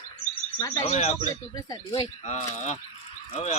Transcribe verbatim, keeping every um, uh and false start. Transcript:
માતાજી ચોકલેટની પ્રસાદી હોય. હા હા હવે.